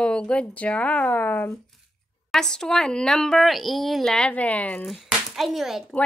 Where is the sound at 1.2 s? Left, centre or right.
Left.